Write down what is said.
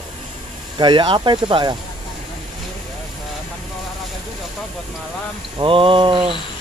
Gaya apa itu, Pak ya? Sambil olahraga juga, Pak, buat malam. Oh.